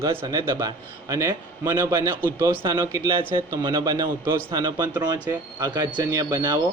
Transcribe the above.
સંઘર્ષ અને દબાણ. અને મનોભારના ઉદ્ભવ સ્થાનો કેટલા છે? તો મનોભારના ઉદ્ભવ સ્થાનો પણ ત્રણ છે: આઘાતજન્ય બનાવો.